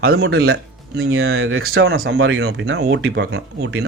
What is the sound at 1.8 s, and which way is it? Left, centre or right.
Speech, right.